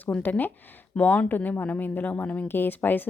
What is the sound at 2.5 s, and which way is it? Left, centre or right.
Speech, left.